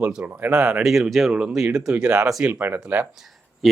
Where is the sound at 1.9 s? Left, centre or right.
Right.